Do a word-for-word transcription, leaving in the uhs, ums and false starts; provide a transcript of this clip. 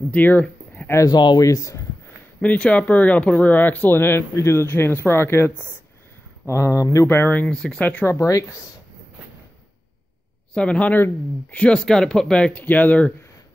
Deer, as always. Mini chopper, gotta put a rear axle in it, redo the chain and sprockets, um, new bearings, et cetera, brakes. seven hundred, just got it put back together.